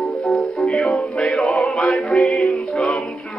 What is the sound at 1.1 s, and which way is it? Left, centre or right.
Music, left.